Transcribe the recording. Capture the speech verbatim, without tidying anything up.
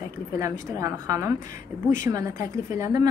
Təklif eləmişdi Rəna xanım. Bu işi mənə təklif eləndə mən